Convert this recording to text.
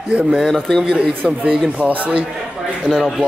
Yeah, man, I think I'm going to eat some vegan parsley and then I'll blow.